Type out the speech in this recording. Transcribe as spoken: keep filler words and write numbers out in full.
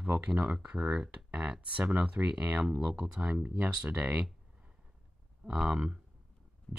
Volcano occurred at seven oh three A M local time yesterday, um,